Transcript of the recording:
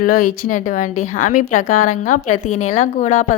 ఇచ్చినటువంటి హామీ ప్రకారంగా ప్రతి నెల కూడా.